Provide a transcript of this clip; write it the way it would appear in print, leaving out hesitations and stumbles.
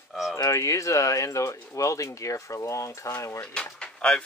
So you was in the welding gear for a long time, weren't you?